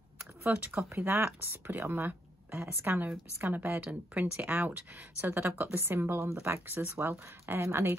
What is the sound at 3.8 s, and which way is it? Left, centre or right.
Speech, right.